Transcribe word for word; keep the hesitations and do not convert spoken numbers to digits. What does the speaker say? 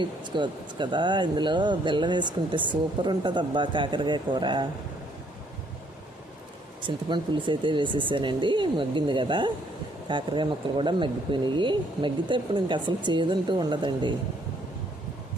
వేసుకోవచ్చు కదా, ఇందులో బెల్లం వేసుకుంటే సూపర్ ఉంటుంది అబ్బా కాకరకాయ కూర. చింతపండు పులుసు అయితే వేసేసానండి. మగ్గింది కదా, కాకరకాయ ముక్కలు కూడా మగ్గిపోయినాయి. మగ్గితే ఇప్పుడు ఇంక అసలు చేదంటూ ఉండదండి.